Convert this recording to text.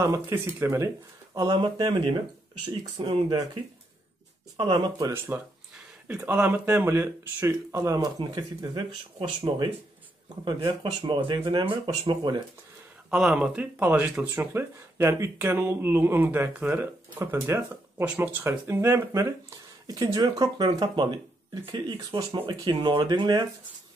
Alamat kesgitlemeli. Alamat näme diýmek? Şu x-iň öňündäki alamat bolýar şular. Ilk alamat näme bolýar? Şu alamatyny kesgitlesek, şu goşmagy köpeldýär, goşmaga deňde näme bolýar? Goşmak bolýar. Alamaty položitel düşnükli. Ýagny üýtgän ululygyň öňündäkileri köpeldýär, goşmak çykarýar. Indi näme etmeli? Ikinji bilen köklerini tapmaly. Ilki x goşmak 2-ni 0-a deňleýäs.